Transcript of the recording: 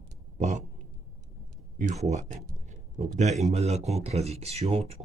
Pas U fois M. Donc دائما la contradiction.